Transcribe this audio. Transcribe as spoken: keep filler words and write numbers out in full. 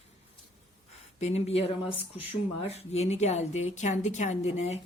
Benim bir yaramaz kuşum var. Yeni geldi. Kendi kendine.